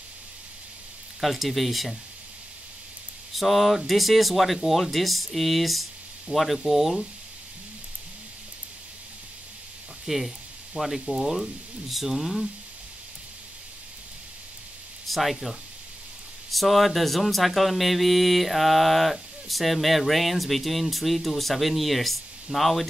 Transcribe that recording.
Cultivation. So this is what we call, okay, what we call Jhum cycle. So the Jhum cycle may be say may range between 3 to 7 years. Now it